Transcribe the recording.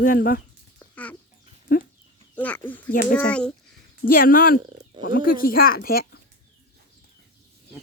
เพื่อนบ่ เยี่ยมไปใช่ เยี่ยมนอน มันคือขี้ข้าแท้